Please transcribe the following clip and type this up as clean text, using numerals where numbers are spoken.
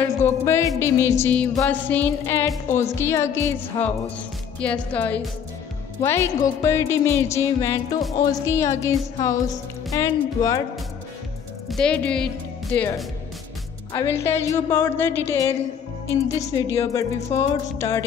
Gokberk Demirci was seen at Ozge Yagi's house. Yes guys, why Gokberk Demirci went to Ozge Yagi's house and what they did there. I will tell you about the detail in this video, but before starting,